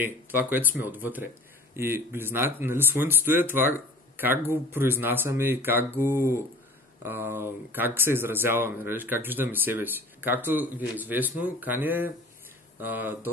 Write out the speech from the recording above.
Това, което сме отвътре. И близнаци, нали, слънцето е това как го произнасяме и как се изразяваме, нали, как виждаме себе си. Както ви е известно, Кanye.